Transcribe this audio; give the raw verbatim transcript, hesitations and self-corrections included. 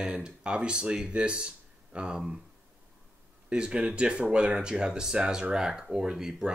And obviously this um, is gonna differ whether or not you have the Sazerac or the Brown.